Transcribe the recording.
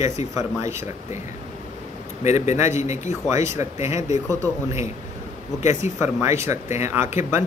कैसी फरमाइश रखते हैं। मेरे बिना जीने की ख्वाहिश रखते हैं, देखो तो उन्हें वो कैसी फरमाइश रखते हैं। आंखें बंद।